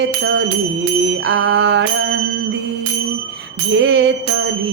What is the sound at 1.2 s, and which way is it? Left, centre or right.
Music, right.